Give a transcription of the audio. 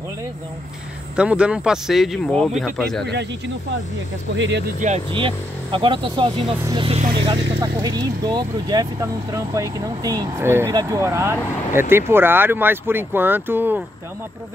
Rolezão. Tamo dando um passeio de Mobi, rapaziada. Tempo já a gente não fazia, que as correrias do dia a dia. Agora eu tô sozinho na oficina, vocês estão ligados, então tá correria em dobro. O Jeff tá num trampo aí que não tem disponibilidade de horário. É temporário, mas por enquanto... Tamo aproveitando.